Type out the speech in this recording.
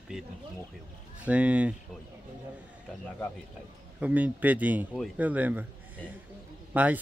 Pedro que morreu. Sim. Foi. Tá na gaveta aí. O menino Pedrinho. Foi. Eu lembro. É. Mas.